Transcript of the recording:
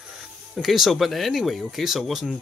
Okay, so but anyway, okay, so it wasn't.